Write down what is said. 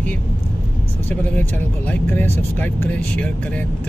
सबसे पहले मेरे चैनल को लाइक करें, सब्सक्राइब करें, शेयर करें।